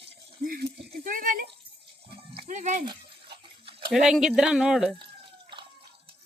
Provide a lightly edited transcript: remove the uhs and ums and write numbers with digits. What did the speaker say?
ಇಳಂಗಿದ್ರ ನೋಡು.